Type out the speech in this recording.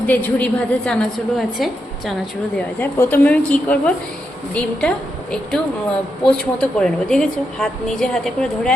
ঝুরি ভাজা চানাচুরও আছে, চানাচুরও দেওয়া যায়। প্রথমে আমি কী করব, ডিমটা একটু পোচ মতো করে নেবো। দেখেছো, হাত নিজের হাতে করে ধরে।